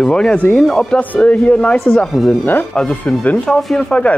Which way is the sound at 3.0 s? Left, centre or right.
Left.